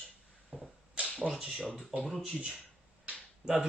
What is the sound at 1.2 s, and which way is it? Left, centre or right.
Speech, right.